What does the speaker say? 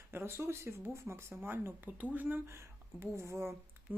Ресурсів був максимально потужним, був.